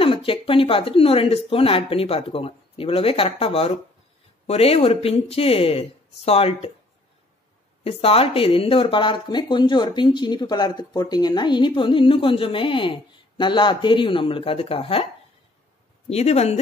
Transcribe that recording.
நம்ம செக் பண்ணி பார்த்துட்டு இன்னும் 2 ஸ்பூன் ஆட் பண்ணி பார்த்துக்கோங்க. இவ்வளவே கரெக்டாக வரும். ஒரே ஒரு பிஞ்சு சால்ட்டு. சால்ட்டு இது எந்த ஒரு பலகாரத்துக்குமே கொஞ்சம் ஒரு பிஞ்சு இனிப்பு பலகாரத்துக்கு போட்டிங்கன்னா இனிப்பு வந்து இன்னும் கொஞ்சமே நல்லா தெரியும் நம்மளுக்கு. அதுக்காக இது வந்து.